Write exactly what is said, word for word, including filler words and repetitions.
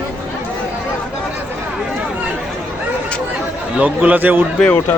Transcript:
লোকগুলো যে উঠবে ওঠা।